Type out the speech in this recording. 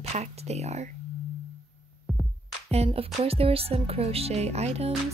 Packed they are. And of course there were some crochet items.